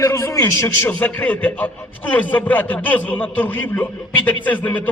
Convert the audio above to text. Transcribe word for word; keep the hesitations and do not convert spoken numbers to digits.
Не розумію, що якщо закрити, а в когось забрати дозвіл на торгівлю підакцизними.